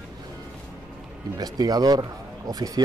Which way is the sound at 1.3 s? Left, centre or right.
Right.